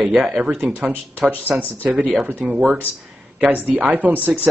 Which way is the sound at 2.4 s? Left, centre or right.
Centre.